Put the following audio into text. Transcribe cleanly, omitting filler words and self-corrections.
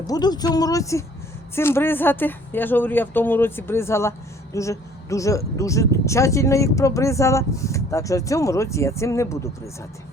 Буду в цьому році цим бризгати. Я ж говорю, я в тому році бризгала дуже, дуже, дуже тщательно їх пробризгала. Так що в цьому році я цим не буду бризгати.